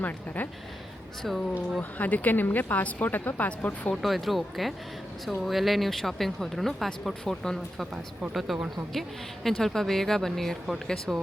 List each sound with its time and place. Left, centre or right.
0.4 s a woman's voice: left
1.2 s speech: centre
1.8 s a woman's voice: left
4.0 s speech: centre